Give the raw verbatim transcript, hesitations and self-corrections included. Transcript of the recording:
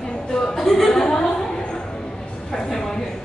Ngantuk.